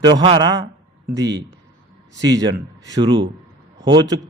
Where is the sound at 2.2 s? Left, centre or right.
Centre.